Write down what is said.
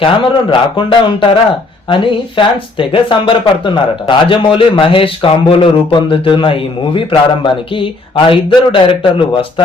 Cameron రాకుండా ఉంటారా అని ఫ్యాన్స్ తెగ సంబరపడుతున్నారట. రాజమౌళి మహేష్ కాంబోలో రూపొందుతున్న ఈ మూవీ ప్రారంభానికి ఆ ఇద్దరు డైరెక్టర్లు వస్తారా?